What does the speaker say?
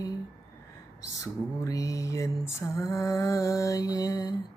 சூரியன் சாய.